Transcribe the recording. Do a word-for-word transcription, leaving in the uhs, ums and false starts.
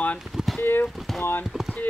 One, two, one, two.